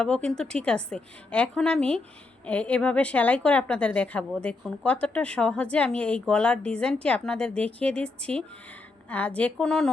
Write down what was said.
কিন্তু ঠিক আছে। এখন আমি এভাবে সেলাই করে আপনাদের দেখাবো। দেখুন কতটা সহজে আমি এই গলার ডিজাইনটি আপনাদের দেখিয়ে দিচ্ছি। যে কোনো।